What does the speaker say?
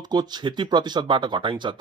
को क्षति प्रतिशतबाट घटाइन्छ।